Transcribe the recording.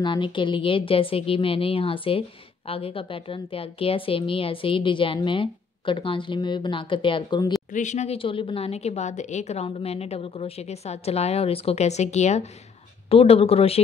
बनाने के लिए जैसे कि मैंने यहाँ से आगे का पैटर्न तैयार किया, सेम ही ऐसे ही डिजाइन में कटकांचली में भी बनाकर तैयार करूँगी। कृष्णा की चोली बनाने के बाद एक राउंड मैंने डबल क्रोशे के साथ चलाया और इसको कैसे किया, 2 डबल क्रोशे।